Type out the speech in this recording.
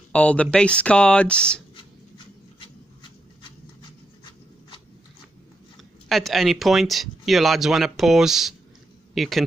All the base cards. At any point, you lads want to pause, you can